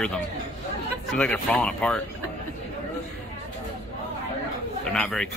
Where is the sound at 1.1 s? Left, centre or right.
Centre.